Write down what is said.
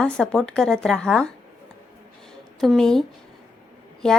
Support करत राहा. तुम्ही या.